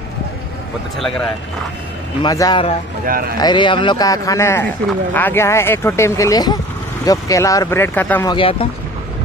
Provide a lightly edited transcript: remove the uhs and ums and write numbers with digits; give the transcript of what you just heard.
बहुत अच्छा लग रहा है, मजा आ रहा है, मजा आ रहा है। अरे हम लोग का खाना आ गया है एक ठो टीम के लिए, जो केला और ब्रेड खत्म हो गया था।